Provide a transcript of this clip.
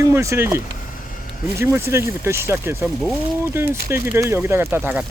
음식물 쓰레기부터 시작해서 모든 쓰레기를 여기다 갖다 다 갖다.